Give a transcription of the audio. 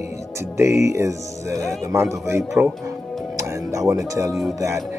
Today is the month of April, and I want to tell you that.